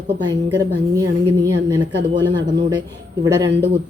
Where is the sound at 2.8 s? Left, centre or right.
Centre.